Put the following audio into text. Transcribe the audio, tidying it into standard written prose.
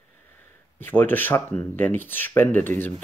Ich wollte Schatten, der nichts spendet in diesem.